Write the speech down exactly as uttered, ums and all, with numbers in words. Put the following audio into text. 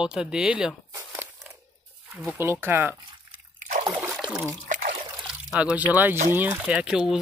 Volta dele, ó. Eu vou colocar, ó, água geladinha, é a que eu uso.